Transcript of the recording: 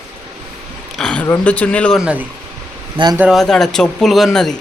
రెండు చున్నీలు కొన్నది. దాని తర్వాత ఆడ చెప్పులు కొన్నది.